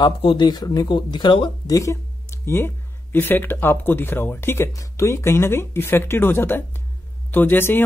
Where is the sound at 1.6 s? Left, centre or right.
Left.